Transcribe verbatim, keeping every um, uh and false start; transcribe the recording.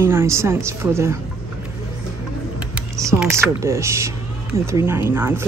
ninety-nine cents for the saucer dish and three ninety-nine for